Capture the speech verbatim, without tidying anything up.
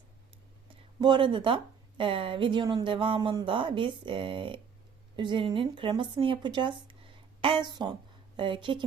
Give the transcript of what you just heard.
Bu arada da e, videonun devamında biz e, üzerinin kremasını yapacağız. En son e, kekimizi